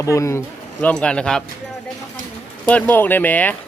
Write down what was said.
บุญร่วมกันนะครับ เปิดโมกในแหม